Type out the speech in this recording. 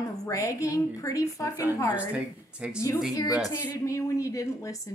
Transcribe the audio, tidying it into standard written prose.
Ragging pretty fucking hard. Just take some You deep breaths. irritated me when you didn't listen.